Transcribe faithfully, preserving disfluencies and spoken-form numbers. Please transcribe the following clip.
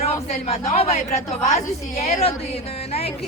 Зельманова і братова з усією родиною, на який